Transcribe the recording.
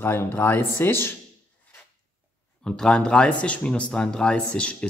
33. Und 33 minus 33